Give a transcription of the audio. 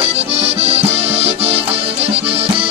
(no speech)